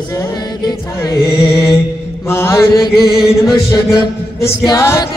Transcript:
ጌታዬ ማዕረጌን መሸከም እስኪያቅ።